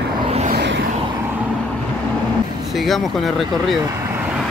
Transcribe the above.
Sigamos con el recorrido.